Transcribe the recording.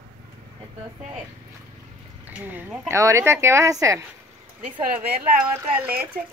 Entonces, ¿Ahorita qué vas a hacer? Disolver la otra leche.